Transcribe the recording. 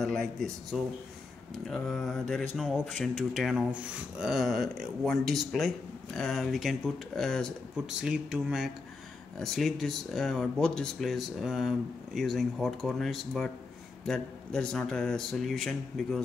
Like this. So there is no option to turn off one display. We can put sleep to Mac, sleep this or both displays using hot corners, but that is not a solution because.